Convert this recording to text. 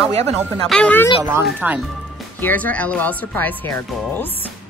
We haven't opened up one of these in a long time. Here's our LOL Surprise hair goals.